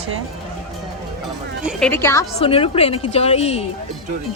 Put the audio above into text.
এটা কি আফসনের উপরে নাকি?